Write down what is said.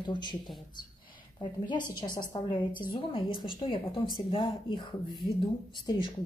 Это учитывать. Поэтому я сейчас оставляю эти зоны. Если что, я потом всегда их введу в стрижку.